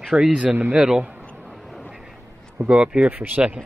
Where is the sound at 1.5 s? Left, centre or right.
Centre.